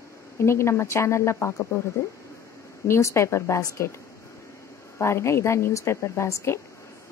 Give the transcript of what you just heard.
இன்றைக்கி நம்ம சேனலில் பார்க்க போகிறது news paper basket. பாருங்கள், இதான் news paper basket.